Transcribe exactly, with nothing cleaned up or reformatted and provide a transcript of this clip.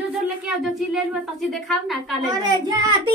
जो जो लेके आओ, जो चीज ले लुआ तो चीज देखाओ ना काले। अरे जा।